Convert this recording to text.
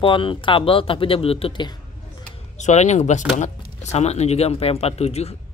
Kabel tapi dia Bluetooth ya. Suaranya ngebas banget. Sama ini juga MP47.